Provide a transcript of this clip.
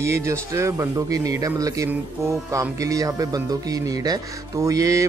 ये जस्ट बंदों की नीड है, मतलब कि इनको काम के लिए यहाँ पे बंदों की नीड है। तो ये।